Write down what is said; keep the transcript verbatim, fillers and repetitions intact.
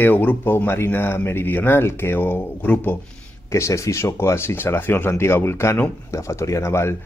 O grupo Marina Meridional, que é o grupo que se fixo coas instalacións da antiga Vulcano, da Factoría Naval.